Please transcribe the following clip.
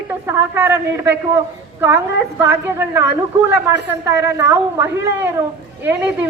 ಸಹಕಾರ ನೀಡಬೇಕು. ಕಾಂಗ್ರೆಸ್ ಭಾಗ್ಯಗಳನ್ನ ಅನುಕೂಲ ಮಾಡ್ಕೊಂತ ಇರೋ ನಾವು ಮಹಿಳೆಯರು ಏನಿದ್ದೀವಿ.